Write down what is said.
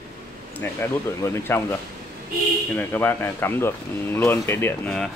Này đã đút đổi nguồn bên trong rồi. Nên là các bác cắm được luôn cái điện.